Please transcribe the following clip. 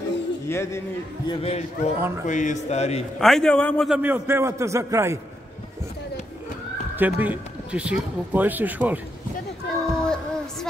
Jedini je Veljko koji je stariji. Ajde ovamo da mi otpevate za kraj. Tebi, ti si u kojoj si školi? U